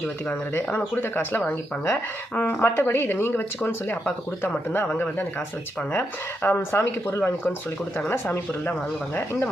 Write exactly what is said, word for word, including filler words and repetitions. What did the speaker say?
ஊதுவத்தி வாங்குறது, அவங்க கொடுத்த காசில் வாங்கிப்பாங்க. மற்றபடி இதை நீங்கள் வச்சுக்கோன்னு சொல்லி அப்பாவுக்கு கொடுத்தா மட்டும்தான் அவங்க வந்து அந்த காசை வச்சுப்பாங்க. சாமிக்கு பொருள் வாங்கிக்கோன்னு சொல்லி கொடுத்தாங்கன்னா சாமி பொருள் தான் வாங்குவாங்க. இந்த.